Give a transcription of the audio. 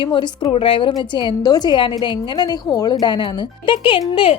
ഒരു സ്ക്രൂ ഡ്രൈവറും വെച്ച് എന്തോ ചെയ്യാൻ, ഇത് എങ്ങനെ നീ ഹോൾ ഇടാനാന്ന്? ഇതൊക്കെ എന്ത്?